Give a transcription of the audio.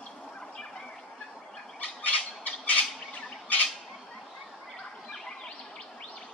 (no speech)